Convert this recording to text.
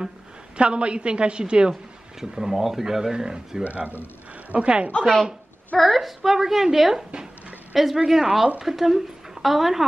Tell them what you think I should do. Should put them all together and see what happens. Okay, so first, what we're going to do is we're going to all put them all on.